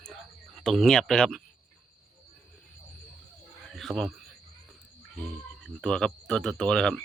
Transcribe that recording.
ตรงเงียบเลยครับ ครับผม นี่หนึ่งตัวครับตัวโตๆเลยครับ